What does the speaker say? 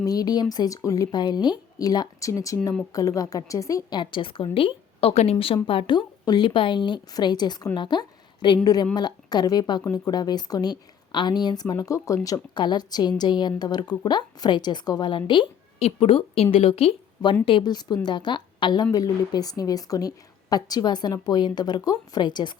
Medium size ఉల్లిపాయల్ని ఇలా చిన్న చిన్న ముక్కలుగా కట్ చేసి యాడ్ చేసుకోండి. ఒక నిమిషం పాటు ఉల్లిపాయల్ని ఫ్రై చేసుకున్నాక 2 రెమ్మల కరివేపాకుని కూడా వేసుకొని ఆనియన్స్ మనకు కొంచెం కలర్ చేంజ్ అయ్యేంత వరకు కూడా ఫ్రై చేసుకోవాలండి. ఇప్పుడు ఇందులోకి 1 టేబుల్ స్పూన్ దాకా అల్లం వెల్లుల్లి పేస్ట్ని వేసుకొని పచ్చి వాసన పోయేంత వరకు ఫ్రై చేసుకోవాలి.